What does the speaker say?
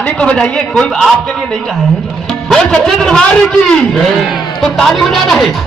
ताली तो बजाइए, कोई आपके लिए नहीं कहा है। बोल सच्चे दरबार की। तो ताली बजाना है।